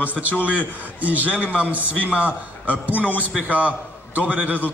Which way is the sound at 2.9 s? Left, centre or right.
Left.